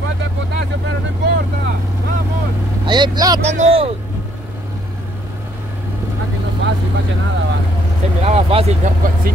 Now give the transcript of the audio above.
Falta de potasio, pero no importa. ¡Vamos! ¡Ahí hay plátano! Ah, que no es fácil, más que nada, va. Se miraba fácil.